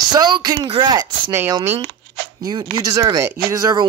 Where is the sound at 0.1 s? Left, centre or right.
Centre.